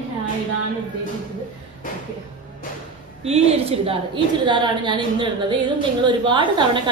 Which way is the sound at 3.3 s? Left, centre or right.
Right.